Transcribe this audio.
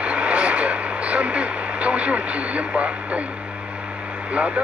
ཁོང་གི་བསམ་འདུན་མཐོང་ཆུང་ཅིག་ཡིན་པ་དང་། ལ་དྭགས།